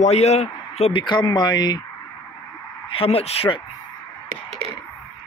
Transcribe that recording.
Wire, so become my helmet strap.